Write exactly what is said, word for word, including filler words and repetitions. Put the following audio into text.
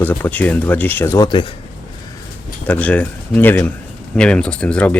Zapłaciłem dwadzieścia złotych. Także nie wiem, nie wiem, co z tym zrobię.